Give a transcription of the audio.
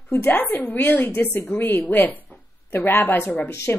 who doesn't really disagree with the rabbis or Rabbi Shimon.